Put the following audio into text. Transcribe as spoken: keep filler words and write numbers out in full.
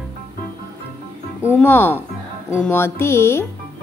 উম, উমতে।